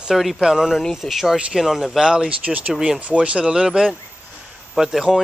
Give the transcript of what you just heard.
30 pound underneath the sharkskin on the valleys just to reinforce it a little bit. But the whole